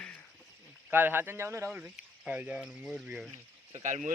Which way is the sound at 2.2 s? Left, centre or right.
Centre.